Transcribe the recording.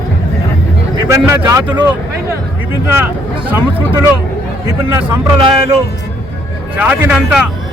విభిన్న జాతులు, విభిన్న సంస్కృతులు, విభిన్న సంప్రదాయాలు జాతినంతా.